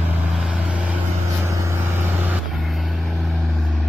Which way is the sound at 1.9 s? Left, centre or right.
Right.